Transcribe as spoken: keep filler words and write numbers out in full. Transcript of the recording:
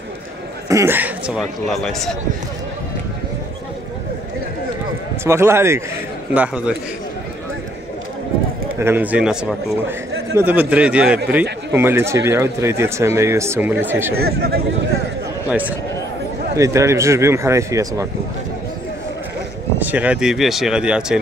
تبارك الله، الله يسخر. تبارك الله عليك، الله يحفظك. غنم زينة تبارك الله. هنا دابا الدراري ديال بري هما اللي تيبيعوا، الدراري ديال تمايوس هما اللي تيشريو. الله يسخر. يعني الدراري بجوج بيهم حرايفيه تبارك الله، شي غادي يبيع شي غادي عاوتاني.